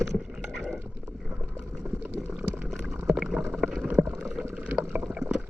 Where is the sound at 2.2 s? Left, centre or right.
Right.